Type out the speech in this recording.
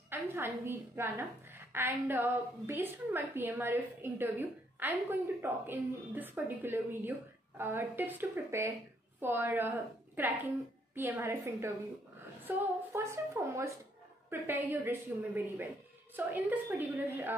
I'm Janvi Rana, and based on my PMRF interview, I'm going to talk in this particular video tips to prepare for cracking PMRF interview. So first and foremost, prepare your resume very well. So in this particular